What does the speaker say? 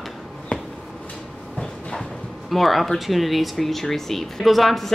More opportunities for you to receive. It goes on to